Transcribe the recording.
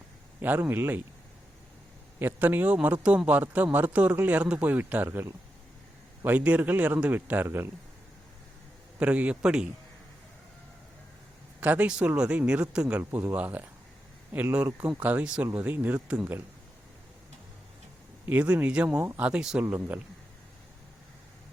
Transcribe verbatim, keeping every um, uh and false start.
யாரும் இல்லை. எத்தனையோ மருத்துவம் பார்த்த மருத்துவர்கள் இறந்து போய்விட்டார்கள், வைத்தியர்கள் இறந்து விட்டார்கள். பிறகு எப்படி? கதை சொல்வதை நிறுத்துங்கள். பொதுவாக எல்லோருக்கும் கதை சொல்வதை நிறுத்துங்கள். எது நிஜமோ அதை சொல்லுங்கள்.